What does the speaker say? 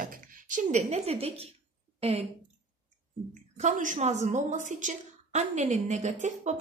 Şimdi ne dedik? Kan uyuşmazlığının olması için annenin negatif,